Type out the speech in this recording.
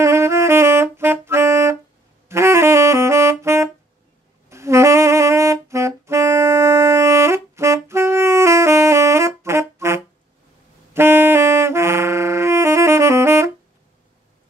(no speech)